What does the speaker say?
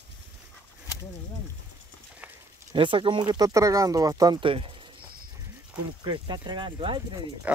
Esa como que está tragando bastante. Como que está tragando aire.